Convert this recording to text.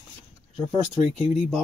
Here's our first three, KVD, Bob.